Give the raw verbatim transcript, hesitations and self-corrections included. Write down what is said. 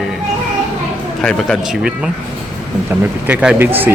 ไทยประกันชีวิตมั้ง มันจำไม่ผิดใกล้ๆบิ๊กซี